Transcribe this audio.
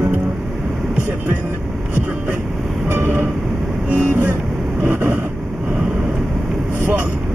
Tipping, stripping, even. Fuck.